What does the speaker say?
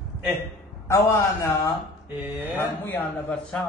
ئێ. ئەوانە هەموویان لەبەرچاو.